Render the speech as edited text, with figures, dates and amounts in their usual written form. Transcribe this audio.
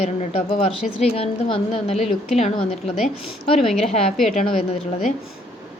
വരുന്നുണ്ട് കേട്ടോ. അപ്പോൾ വർഷ ശ്രീകാന്ത് വന്ന് നല്ല ലുക്കിലാണ് വന്നിട്ടുള്ളത്. അവർ ഭയങ്കര ഹാപ്പി ആയിട്ടാണ് വന്നിട്ടുള്ളത്.